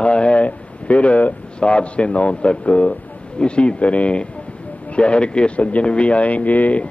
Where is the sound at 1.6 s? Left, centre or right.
Left.